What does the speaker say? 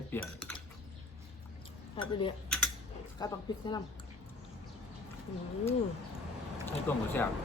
เปรี้ยว ครับไปเลย กับบักพริกแนะนำ ไข่ต้มก็แซ่บ